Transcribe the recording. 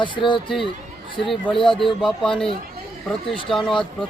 આશ્રયથી શ્રી બળિયાદેવ બાપાની પ્રતિષ્ઠાનો આજ.